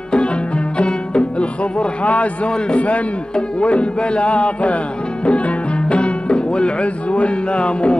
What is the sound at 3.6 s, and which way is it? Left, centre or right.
A man's voice, left.